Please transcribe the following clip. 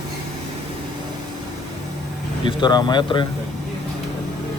1,5 метри.